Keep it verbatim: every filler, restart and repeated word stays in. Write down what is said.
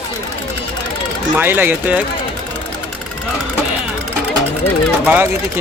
माईला घेतो एक. बघा किती.